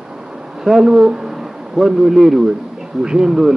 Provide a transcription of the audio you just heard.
Salvo cuando el héroe, huyendo de